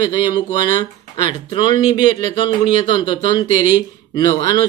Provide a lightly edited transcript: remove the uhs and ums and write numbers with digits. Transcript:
તો અહીંયા મૂકવાના 8. 3ની 2 એટલે 3 ગુણ્યા 3, તો 3 તેરી 9. આનો.